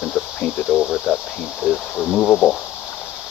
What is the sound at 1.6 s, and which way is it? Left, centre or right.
Speech, centre.